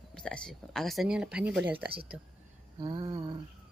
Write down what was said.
Letak situ. Rasanya lepas ni boleh letak situ. Ha.